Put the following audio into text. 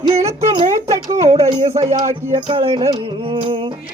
இழுக்கும் மூச்சை கூட இசையாக்கிய கலைஞன்.